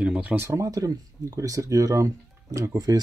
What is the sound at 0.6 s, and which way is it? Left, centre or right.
Speech, right.